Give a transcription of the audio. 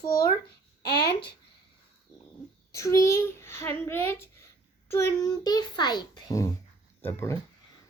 4 and 325. তারপরে?